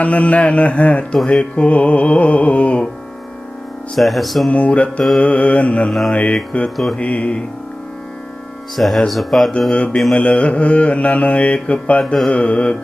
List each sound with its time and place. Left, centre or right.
0.0 s mantra: left
3.9 s speech: centre
4.4 s mantra: left
8.7 s speech: centre
9.7 s mantra: left